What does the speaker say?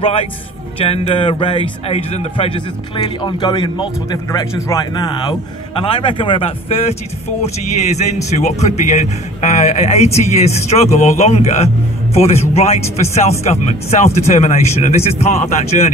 Rights, gender, race, ageism, the prejudice is clearly ongoing in multiple different directions right now. And I reckon we're about 30 to 40 years into what could be a 80-year struggle or longer for this right for self-government, self-determination. And this is part of that journey.